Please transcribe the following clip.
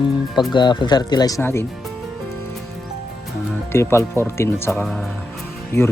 Pag-fertilize natin, triple 14 at saka.